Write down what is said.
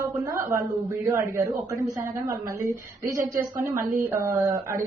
అవ్వకుండా వాళ్ళు వీడియో అడిగారు. ఒక్కటి మిస్ అయినా కానీ వాళ్ళు మళ్ళీ రీచెక్ చేసుకొని మళ్ళీ.